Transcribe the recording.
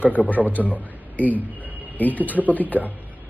সরকারকে বসাবার জন্য এই তো ছিল প্রতিজ্ঞা।